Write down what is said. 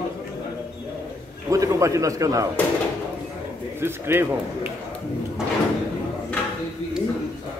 Curta e compartilhe nosso canal. Se inscrevam.